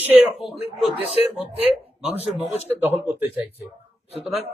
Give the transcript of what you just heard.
এরকম অনেকগুলো দেশের মধ্যে মানুষের মগজকে দখল করতে চাইছে। সুতরাং।